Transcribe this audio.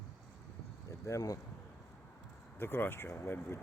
Йдемо до кращого майбутнього.